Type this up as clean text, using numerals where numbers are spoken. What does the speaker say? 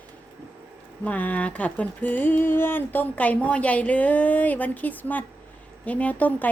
มาค่ะเพื่อนๆต้มไก่หม้อใหญ่เลย วันคริสต์มาส ยายแมวต้มไก่